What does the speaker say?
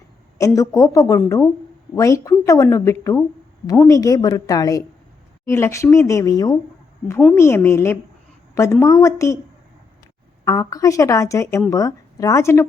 ಎಂದು ಕೋಪಗೊಂಡು ವೈಕುಂಠವನ್ನು ಬಿಟ್ಟು ಭೂಮಿಗೆ ಬರುತ್ತಾಳೆ. ಶ್ರೀ ಲಕ್ಷ್ಮೀದೇವಿಯು ಭೂಮಿಯ ಮೇಲೆ ಪದ್ಮಾವತಿ ಆಕಾಶರಾಜ ಎಂಬ ರಾಜನ.